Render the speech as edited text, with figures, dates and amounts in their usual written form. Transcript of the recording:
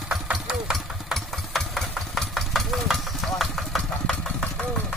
Terus. Terus. Awas. Terus.